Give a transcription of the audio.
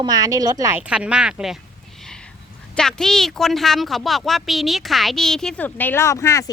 มานี่รถหลายคันมากเลย จากที่คนทำเขาบอกว่าปีนี้ขายดีที่สุดในรอบ